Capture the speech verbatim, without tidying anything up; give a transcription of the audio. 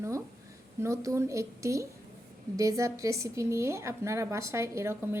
নতুন একটি dessert recipe নিয়ে। আপনারা বাসায় এরকমের।